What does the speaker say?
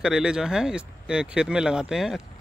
करेले जो हैं इस खेत में लगाते हैं।